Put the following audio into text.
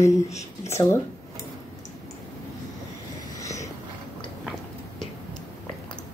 نصور.